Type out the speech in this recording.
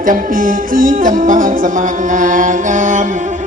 จำปีสีจำปาสมางางาม